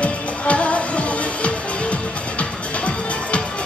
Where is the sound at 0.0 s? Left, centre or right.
Left.